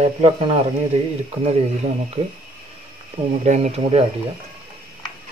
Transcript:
ഗ്യാപ്പിലൊക്കെ ഇറങ്ങി ഇരിക്കുന്ന രീതിയിൽ നമുക്ക് പോമഗ്രാനൈറ്റും കൂടി ആഡ് ചെയ്യാം.